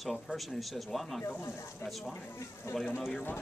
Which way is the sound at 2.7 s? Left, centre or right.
Left.